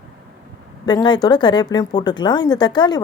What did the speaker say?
வெங்காயத்தோட கறிவேப்பிலையும் போட்டுக்கலாம். இந்த தக்காளி.